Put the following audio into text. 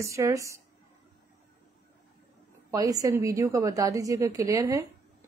Sisters, voice and video का बता दीजिएगा, क्लियर है?